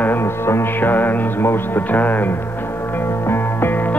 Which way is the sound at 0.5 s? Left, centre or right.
Left.